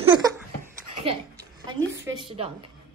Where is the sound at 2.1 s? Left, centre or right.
Centre.